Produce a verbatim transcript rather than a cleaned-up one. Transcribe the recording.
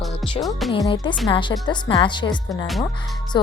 నేనైతే స్మాషర్తో స్మాష్ చేస్తున్నాను. సో.